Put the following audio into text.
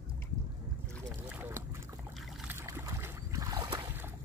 (no speech)